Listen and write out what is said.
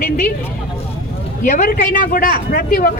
ఎవరికైనా కూడా ప్రతి ఒక్క.